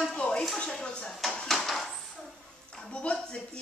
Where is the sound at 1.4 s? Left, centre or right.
Centre.